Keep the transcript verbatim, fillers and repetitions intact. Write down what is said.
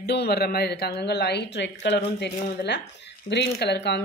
ரெட்டும் வர்ற மாதிரி இருக்குது. அங்கங்கே லைட் ரெட் கலரும் தெரியும். இதில் க்ரீன் கலர்.